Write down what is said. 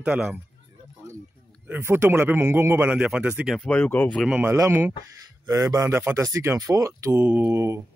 Tala, faut tombola mpe mongongo, balandi ya Fantastique Info bayoka o vraiment malamu. Balandi ya Fantastique Info to.